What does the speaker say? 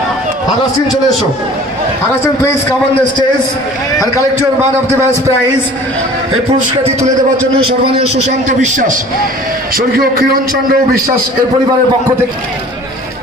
Augustine চলে এসো। Augustine, please come on the stage and collect your man of the match prize. এই পুরস্কারটি তুলে দেওয়ার জন্য সম্মানীয় সুশান্ত বিশ্বাস, স্বর্গীয় কিরণচন্দ্র বিশ্বাস এর পরিবারের পক্ষ থেকে।